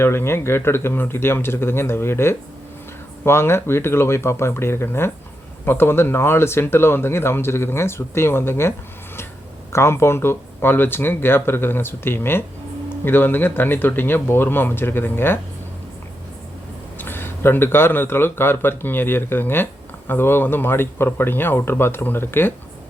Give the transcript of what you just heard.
இல்லைங்க, கேட்டட் கம்யூனிட்டிலேயே அமைச்சிருக்குதுங்க இந்த வீடு. வாங்க வீட்டுக்குள்ளே போய் பார்ப்போம் எப்படி இருக்குன்னு. மொத்தம் வந்து 4 சென்ட்டில் வந்துங்க இது அமைஞ்சிருக்குதுங்க. சுற்றியும் வந்துங்க காம்பவுண்டு வால் வச்சுங்க கேப் இருக்குதுங்க சுற்றியுமே. இது வந்துங்க தண்ணி தொட்டிங்க, போருமா அமைஞ்சிருக்குதுங்க. 2 கார் நிறுத்துற அளவுக்கு car parking area இருக்குதுங்க. அதுவாக வந்து மாடிக்கு போகிற படிங்க, அவுட்டர் பாத்ரூம்னு இருக்குது.